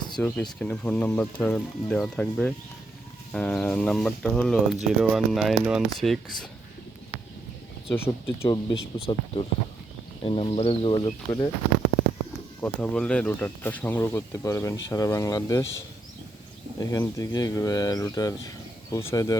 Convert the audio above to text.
ইচ্ছুক স্ক্রিনে phone number দেওয়া থাকবে। নাম্বারটা হলো 01916642475। এই নাম্বারে যোগাযোগ করে কথা বলে রোটারটা সংগ্রহ করতে পারবেন। সারা বাংলাদেশ এখান থেকে রোটার পৌঁছায় দেওয়ার।